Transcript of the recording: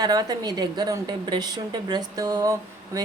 తర్వాత మీ దగ్గర ఉంటే బ్రష్ ఉంటే బ్రష్తో.